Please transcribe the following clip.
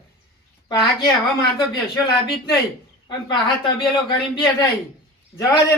પાહા કે હવે મારે તો ભેંસો લાવી જ નહીં, અને પાહા તબેલો કરીને બેઠા. જવા દે.